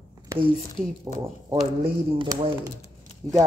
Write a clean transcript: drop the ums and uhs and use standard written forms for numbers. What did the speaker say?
These people are leading the way. You got